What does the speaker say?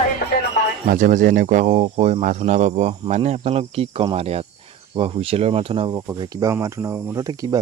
মাজে মাজে এনেকুৱাকৈ মাত শুনা পাব। মানে আপোনালোক কি ক'ম আৰু, ইয়াত ক'ৰবাত হুইচেলৰ মাত শুনা পাব, ক'ৰবাত কিবা মাত শুনা পাব, মুঠতে কিবা।